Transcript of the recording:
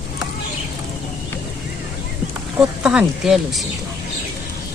কত্তাহানি তেল হইছে তো।